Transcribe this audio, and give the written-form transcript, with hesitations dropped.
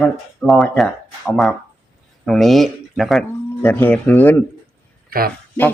ก็รอจะเอามาตรงนี้แล้วก็จะเทพื้น ครับ ได้